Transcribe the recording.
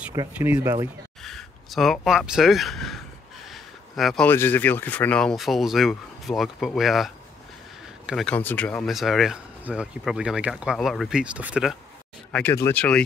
Scratching his belly. So lap two. Apologies if you're looking for a normal full zoo vlog, but we are going to concentrate on this area. So you're probably going to get quite a lot of repeat stuff today. I could literally